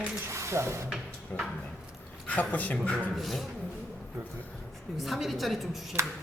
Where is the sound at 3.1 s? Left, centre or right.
Centre.